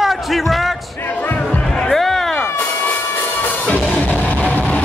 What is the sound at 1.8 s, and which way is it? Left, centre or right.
Music, centre.